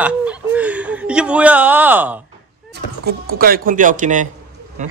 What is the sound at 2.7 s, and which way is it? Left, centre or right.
Speech, right.